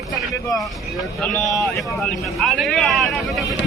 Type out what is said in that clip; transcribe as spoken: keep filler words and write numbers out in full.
હાલો, એકતાલીસ. આ લઈ લો.